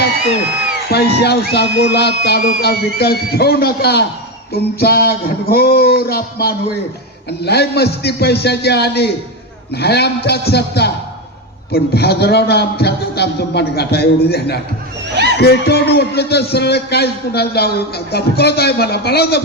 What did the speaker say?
लागतो. पैशावर सांगोला तालुका विकत घेऊ नका, तुमचा घनघोर अपमान होईल. आणि लय मस्ती पैशाची आली नाही आमच्यात सत्ता, पण भाजरावनं आमच्या हातात आमचं मनगाठा एवढं ध्यानात. पेटवून उठलं तर सरळ काहीच कुणाला जाऊ नका. धपकवत आहे मला, मला.